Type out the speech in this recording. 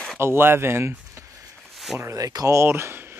11, what are they called?